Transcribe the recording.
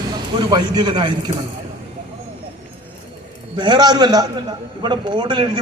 ഒരു വൈദികനായിരിക്കുമെന്ന്. വേറെ ആരുമല്ല, ഇവിടെ ബോർഡിൽ എഴുതി.